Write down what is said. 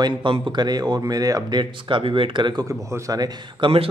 Pump करे और मेरे अपडेट्स का भी वेट करे, क्योंकि बहुत सारे कमेंट्स।